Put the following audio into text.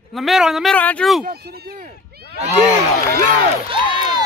In the middle, Andrew. Oh my God.